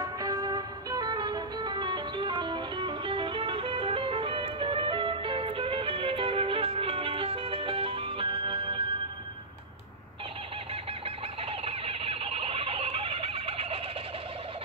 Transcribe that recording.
(no speech)